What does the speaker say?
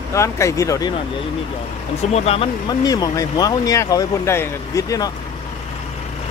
แต่ว่ามันใกล้วิดแล้วเด้เนาะ เหลืออยู่นิดเดียว คันสมมุติว่ามันมีหม่องให้หัวเฮาแหย่เข้าไปพุ้นได้ก็วิดเด้เนาะ